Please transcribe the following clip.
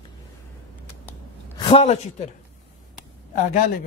خاڵێکی تر ئاگا لێ.